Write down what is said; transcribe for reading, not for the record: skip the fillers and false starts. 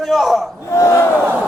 Нього!